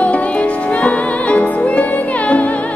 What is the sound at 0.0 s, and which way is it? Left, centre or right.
Music, left.